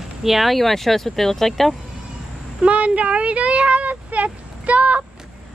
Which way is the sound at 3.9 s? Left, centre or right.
Right.